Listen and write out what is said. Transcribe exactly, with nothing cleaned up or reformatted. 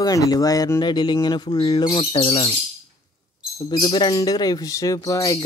കണ്ടില്ലേ, വയറിന്റെ അടിയിൽ ഇങ്ങനെ ഫുള്ള് മുട്ടകളാണ്. അപ്പോൾ ഇതിപ്പോൾ രണ്ട് ക്രൈഫിഷ് ഇപ്പോൾ എഗ്.